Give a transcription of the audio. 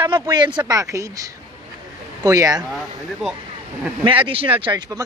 Tama po yan sa package, kuya? Hindi po. May additional charge po.